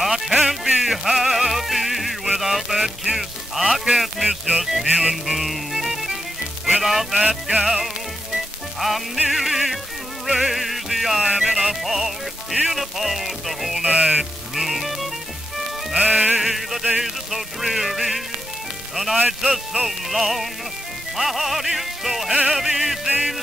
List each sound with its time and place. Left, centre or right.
0.0 s music: centre
13.8 s a man's voice: right
14.5 s music: centre
15.9 s music: centre
16.3 s music: centre
19.1 s a man's voice: right
19.9 s music: centre